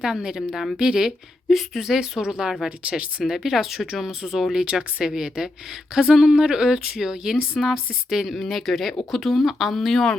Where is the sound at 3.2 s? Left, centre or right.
Centre.